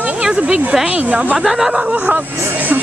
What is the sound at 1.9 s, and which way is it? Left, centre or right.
Speech, right.